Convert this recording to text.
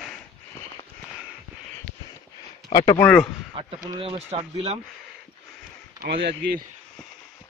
8:15। 8:15 আমরা স্টার্ট দিলাম। আমাদের আজকে।